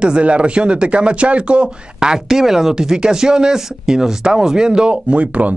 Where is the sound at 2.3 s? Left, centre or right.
Centre; by 5.5 s right.